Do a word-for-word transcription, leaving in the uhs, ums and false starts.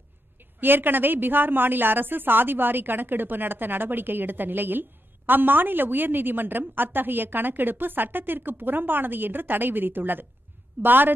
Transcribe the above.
ஏற்கனவே பீகார் மாநில அரசு சாதிவாரி கணக்கெடுப்பு நடத்த நடவடிக்கை எடுத்த நிலையில் அம்மாநில உயர்நீதிமன்றம் அத்தகைய கணக்கெடுப்பு சட்டத்திற்கு புறம்பானது என்று தடை விதித்துள்ளது. பாரத்.